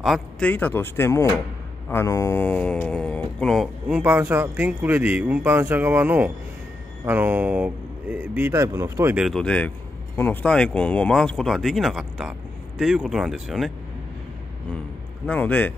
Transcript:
合っていたとしても、この運搬車、ピンクレディ運搬車側の、B タイプの太いベルトでこのスタイコンを回すことはできなかったっていうことなんですよね。なので、